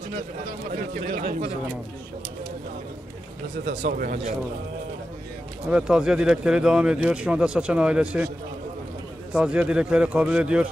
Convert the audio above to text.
Evet, taziye dilekleri devam ediyor. Şu anda Saçan ailesi taziye dilekleri kabul ediyor.